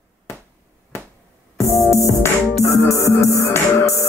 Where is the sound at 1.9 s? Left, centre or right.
Left.